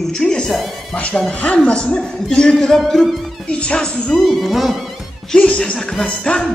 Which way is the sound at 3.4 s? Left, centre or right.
Left.